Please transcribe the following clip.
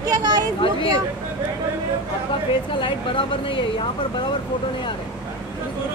Guys, look here. आपका face का light बराबर नहीं है, यहाँ पर बराबर फोटो नहीं आ रहा है।